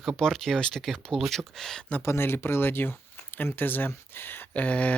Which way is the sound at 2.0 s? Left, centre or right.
Left.